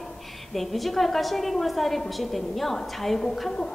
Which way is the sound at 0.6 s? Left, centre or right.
Centre.